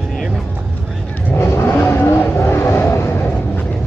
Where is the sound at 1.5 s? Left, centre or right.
Left.